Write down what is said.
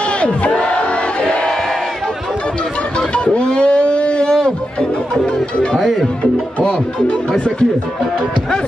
Oh! Aí, ó, olha isso aqui. É.